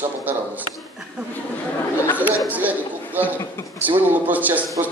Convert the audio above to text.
Часа полтора у нас есть. Сегодня мы просто сейчас просто.